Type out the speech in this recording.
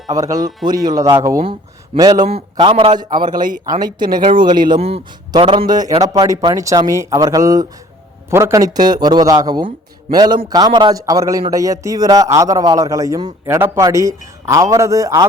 அவர்கள் கூறியுள்ளதாகவும், மேலும் காமராஜ் அவர்களை அனைத்து நிகழ்வுகளிலும் தொடர்ந்து எடப்பாடி பழனிசாமி அவர்கள் புறக்கணித்து வருவதாகவும், மேலும் காமராஜ் அவர்களினுடைய தீவிர ஆதரவாளர்களையும் எடப்பாடி அவரது